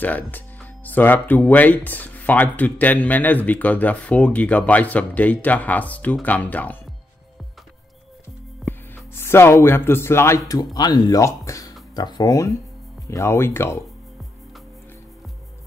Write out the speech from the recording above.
So I have to wait 5 to 10 minutes because the 4 gigabytes of data has to come down. So we have to slide to unlock the phone. Here we go.